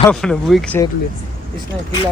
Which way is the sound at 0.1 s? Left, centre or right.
Centre.